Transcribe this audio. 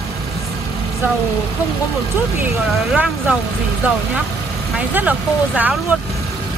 Dầu không có một chút gì gọi là loang dầu gì dầu nhá. Máy rất là khô ráo luôn.